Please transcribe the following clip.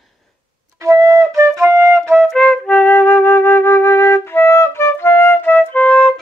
(no speech)